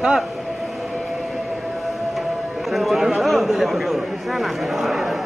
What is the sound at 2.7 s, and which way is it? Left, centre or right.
A man's voice, centre.